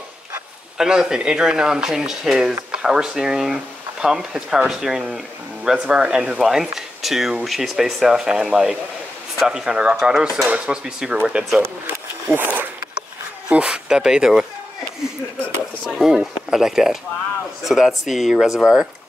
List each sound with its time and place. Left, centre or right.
0.7 s speech: centre
12.3 s speech: right
13.5 s speech: centre
15.9 s speech: centre